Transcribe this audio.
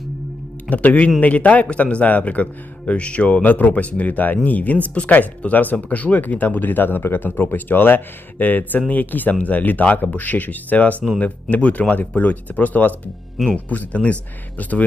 Тобто він не літає якось там, не знаю, наприклад, що над пропастю не літає. Ні, він спускається. Тобто зараз я вам покажу, як він там буде літати, наприклад, над пропастю, але це не якийсь там, не знаю, літак або ще щось. Це вас, ну, не буде тримати в польоті. Це просто вас, ну, впустить на низ. Просто ви.